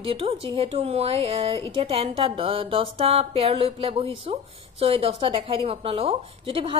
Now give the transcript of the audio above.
ভিডিঅ'টো যিহেতু মই এতিয়া 10টা পেয়াৰ লৈ পেলাই বহিছোঁ, চ' এই 10টা দেখাই দিম আপোনালোকক। যদি ভাল।